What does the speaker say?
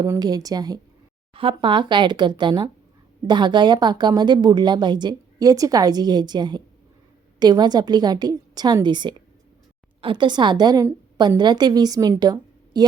करून घ्यायचे आहे. हा पाक ॲड करताना धागा या पाकामध्ये बुडला पाहिजे याची काळजी घ्यायची आहे, तेव्हाच आपली गाठी छान दिसेल. आता साधारण 15 ते 20 मिनटं या.